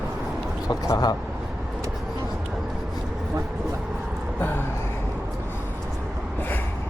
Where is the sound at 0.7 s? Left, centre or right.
Left.